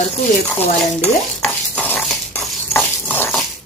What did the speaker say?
వరకు వేపుకోవాలండి.